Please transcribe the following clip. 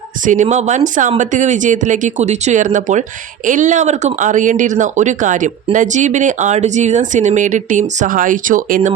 Cinema വൻ സാമ്പത്തിക വിജയത്തിലേക്ക് കുതിച്ചുയർന്നപ്പോൾ എല്ലാവർക്കും അറിയേണ്ടിയിരുന്ന ഒരു കാര്യം, നജീബിനെ ആടുജീവിതം സിനിമയുടെ ടീം സഹായിച്ചോ എന്ന്.